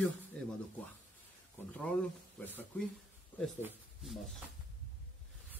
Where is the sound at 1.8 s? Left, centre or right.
Centre.